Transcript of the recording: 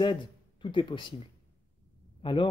Tout est possible. Alors.